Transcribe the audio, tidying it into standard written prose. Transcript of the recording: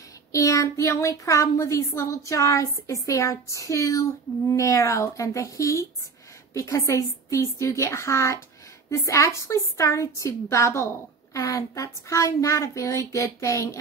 And the only problem with these little jars is they are too narrow, and the heat, because these do get hot, this actually started to bubble, and that's probably not a very good thing.